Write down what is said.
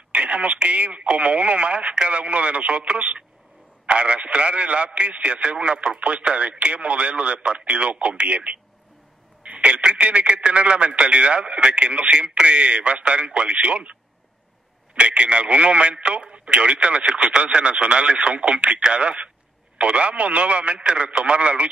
Tenemos que ir como uno más, cada uno de nosotros, arrastrar el lápiz y hacer una propuesta de qué modelo de partido conviene. El PRI tiene que tener la mentalidad de que no siempre va a estar en coalición, de que en algún momento, y ahorita las circunstancias nacionales son complicadas, podamos nuevamente retomar la lucha.